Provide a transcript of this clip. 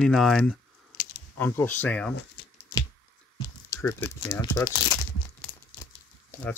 Uncle Sam Cryptid Cam. So that's